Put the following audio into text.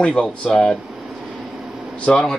20 volt side, so I don't have